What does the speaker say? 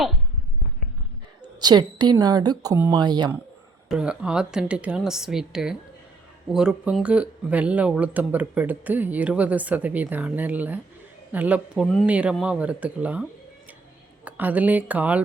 செட்டிநாடு கும்மாயம் ஒரு ஆத்தென்டிக்கான ஸ்வீட்டு. ஒரு பங்கு வெள்ளை உளுத்தம்பருப்பு எடுத்து 20% அனலில் நல்லா பொன்னிறமாக வறுத்துக்கலாம். அதிலே கால்.